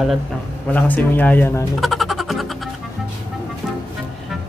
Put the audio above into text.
Kalat na. Wala kasi yung yaya namin.